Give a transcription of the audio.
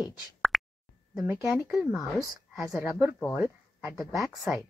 The mechanical mouse has a rubber ball at the back side.